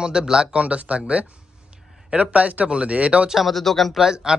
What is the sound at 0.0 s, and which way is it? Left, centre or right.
Speech, centre.